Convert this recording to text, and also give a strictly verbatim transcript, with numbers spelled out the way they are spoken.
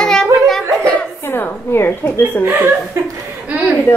You know, here, take this in the kitchen. Mm.